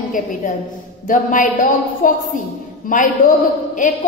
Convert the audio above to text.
Capital. The my dog Foxy, my dog.